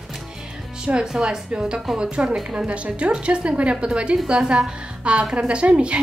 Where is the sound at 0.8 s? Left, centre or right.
Right.